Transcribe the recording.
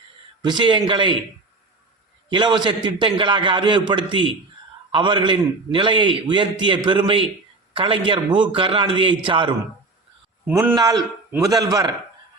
விஷயங்களை இலவச திட்டங்களாக அறிமுகப்படுத்தி அவர்களின் நிலையை உயர்த்திய பெருமை கலைஞர் மு. கருணாநிதியை சாரும். முன்னாள் முதல்வர்.